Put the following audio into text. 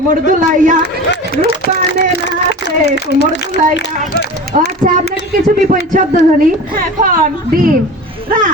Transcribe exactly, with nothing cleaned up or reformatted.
কোমর দুলাইয়া, রূপানে নাচে কোমর দুলাইয়া। ও আচ্ছা, আপনাকে কিছু বিপরীত শব্দ ধরি। হ্যাঁ, কন। দিন। রাত।